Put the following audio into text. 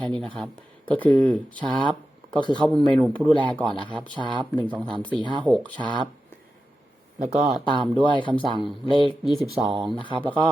ค่นี้นะครับ ก็คือ sharp ก็คือเข้าเมนูผู้ดูแลก่อนนะครับ #123456# แล้วก็ตามด้วยคำสั่งเลข 22 นะครับ แล้วก็